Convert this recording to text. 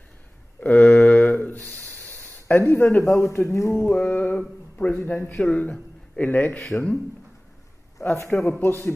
And even about a new presidential election after a possible.